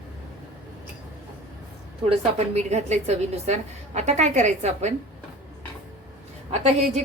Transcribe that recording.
थोडंसं आपण मीठ घातलंय चवीनुसार. आता काय करायचं आपण, आता हे जे